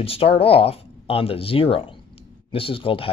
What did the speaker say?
Start off on the 0. This is called